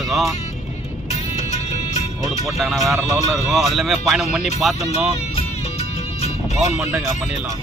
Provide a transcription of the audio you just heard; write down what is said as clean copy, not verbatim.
இருக்கும். ரோடு போட்டாங்கன்னா வேறு லெவலில் இருக்கும். அதுலேயுமே பயணம் பண்ணி பார்த்துருந்தோம். பவன் பண்ணிட்டுங்க பண்ணிடலாம்.